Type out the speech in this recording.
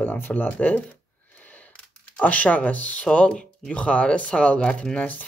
Fırladıb. Aşağı, sol, yuxarı, sağ alqoritmdən istifadə.